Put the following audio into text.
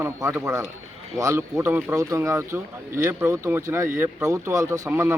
మనం పాటుపడాలి. వాళ్ళు కూటమి ప్రభుత్వం కావచ్చు, ఏ ప్రభుత్వం వచ్చినా ఏ ప్రభుత్వాలతో సంబంధం.